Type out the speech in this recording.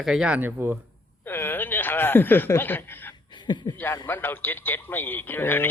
กรยานอยู่ปู่ เออเนี่ยว่ามันย่านมันเอา77มาอีกอยู่ โอ้ นะ